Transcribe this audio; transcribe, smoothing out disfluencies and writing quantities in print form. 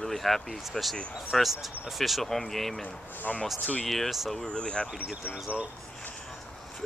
Really happy, especially first official home game in almost 2 years, so we're really happy to get the result.